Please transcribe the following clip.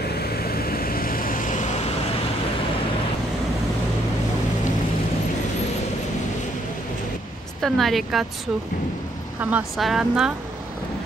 Ստե Նարեկացու համալսարանն ա։